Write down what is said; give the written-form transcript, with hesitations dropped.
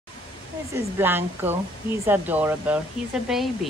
This is Blanco. He's adorable. He's a baby.